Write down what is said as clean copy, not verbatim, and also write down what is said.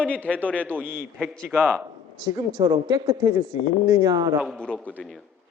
되더라도 이 백지가 지금처럼 깨끗해질 수 있느냐라고 물었거든요.